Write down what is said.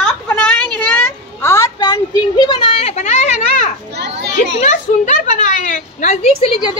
Art बनाए हैं और पेंटिंग भी बनाए हैं ना, कितना सुंदर बनाए हैं। नजदीक से लीजिए।